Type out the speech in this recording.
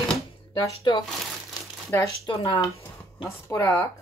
Dáš to na sporák.